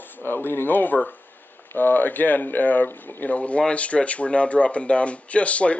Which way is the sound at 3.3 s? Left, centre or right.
Left.